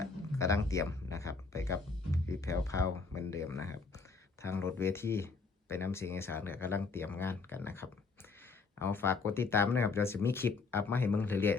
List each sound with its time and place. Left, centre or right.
0.0 s speech: centre